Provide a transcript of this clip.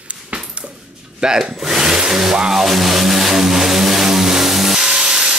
That, wow.